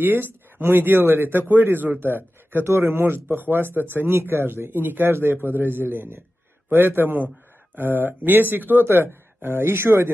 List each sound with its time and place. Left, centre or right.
0.0 s speech: right